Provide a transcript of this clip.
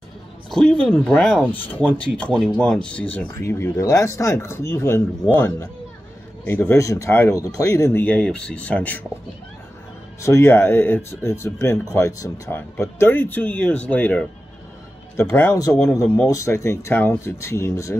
Cleveland Browns 2021 season preview. The last time Cleveland won a division title, they played in the AFC Central. So yeah, it's been quite some time. But 32 years later, the Browns are one of the most, I think, talented teams.